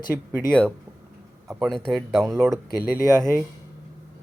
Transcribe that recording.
ची PDF आपण इथे डाउनलोड केलेली आहे.